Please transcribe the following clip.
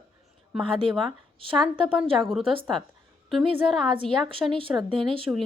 महादेवा शांत पण जागृत असतात. तुम्ही जर आज या क्षणी श्रद्धेने शिवलिंग.